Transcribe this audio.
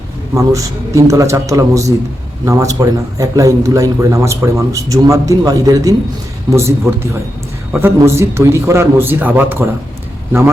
মানুষ তিনতলা চারতলা মসজিদ নামাজ পড়ে না, এক লাইন দু লাইন করে নামাজ পড়ে মানুষ। জুম্মার দিন বা ঈদের দিন মসজিদ ভর্তি হয়। অর্থাৎ মসজিদ তৈরি করা আর মসজিদ আবাদ করা, নামাজ।